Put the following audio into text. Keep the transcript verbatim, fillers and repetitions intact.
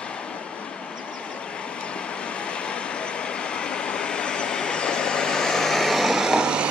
(no speech)